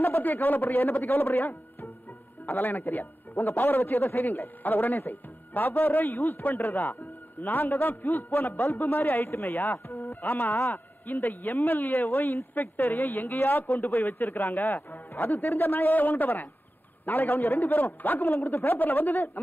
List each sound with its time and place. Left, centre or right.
0.0 s a man's voice: left